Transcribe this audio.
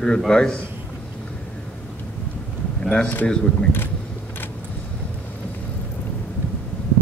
Your advice, and that stays with me.